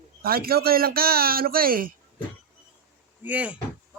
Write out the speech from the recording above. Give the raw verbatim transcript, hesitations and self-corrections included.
Kahit ikaw kailan ka, ano ka eh. Sige.